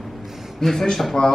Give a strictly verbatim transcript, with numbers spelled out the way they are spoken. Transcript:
Nije se ništa palilo.